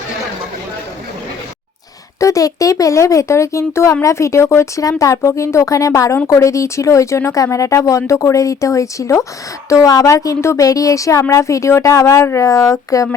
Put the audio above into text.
তো দেখতেই পেলে ভেতরে কিন্তু আমরা ভিডিও করছিলাম, তারপর কিন্তু ওখানে বারণ করে দিয়েছিল, ওই জন্য ক্যামেরাটা বন্ধ করে দিতে হয়েছিল। তো আবার কিন্তু বেরিয়ে এসে আমরা ভিডিওটা আবার।